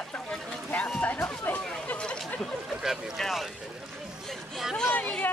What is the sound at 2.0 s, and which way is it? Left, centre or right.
Chatter, left.